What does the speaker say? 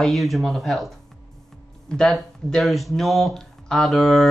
A huge amount of health. That there is no other.